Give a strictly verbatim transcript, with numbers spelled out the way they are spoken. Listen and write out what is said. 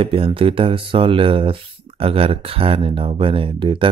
ပြန်သူတဆောလအဂရခါနေနော်ဘယ်နဲ့ဒီတ။